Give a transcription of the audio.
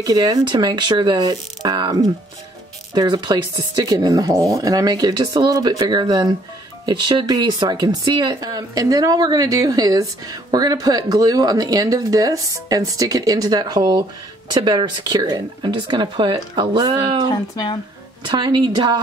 Stick it in to make sure that there's a place to stick it in the hole, and I make it just a little bit bigger than it should be so I can see it. And then all we're going to do is we're going to put glue on the end of this and stick it into that hole to better secure it. I'm just going to put a little Intense, man. Tiny dot.